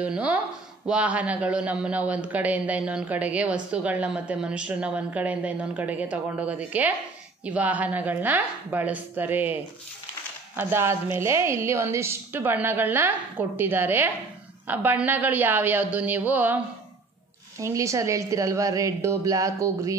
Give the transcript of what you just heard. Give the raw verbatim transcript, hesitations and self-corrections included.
ವಾಹನಗಳು ನಮ್ಮನ್ನ ಒಂದು ಕಡೆಯಿಂದ ಇನ್ನೊಂದು ಕಡೆಗೆ, ವಸ್ತುಗಳನ್ನ ಮತ್ತು ಮನುಷ್ಯರನ್ನ ಒಂದು ಕಡೆಯಿಂದ ಇನ್ನೊಂದು ಕಡೆಗೆ ತೊಗೊಂಡೋಗೋದಕ್ಕೆ ಈ ವಾಹನಗಳನ್ನ ಬಳಸ್ತಾರೆ. ಅದಾದಮೇಲೆ ಇಲ್ಲಿ ಒಂದಿಷ್ಟು ಬಣ್ಣಗಳನ್ನ ಕೊಟ್ಟಿದ್ದಾರೆ. ಆ ಬಣ್ಣಗಳು ಯಾವ್ಯಾವುದು ನೀವು ಇಂಗ್ಲೀಷಲ್ಲಿ ಹೇಳ್ತೀರಲ್ವ, red, black, green.